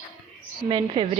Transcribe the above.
Main fabric.